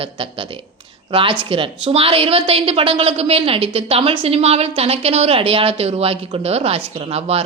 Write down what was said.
தக்கது. ராஜ்கிரண் சுமார் 25 படங்களுக்கு மேல் நடித்து தமிழ் சினிமாவில் தனக்கென ஒரு அடையாளத்தை உருவாக்கி கொண்டவர் ராஜ்கிரண். அவ்வாறு.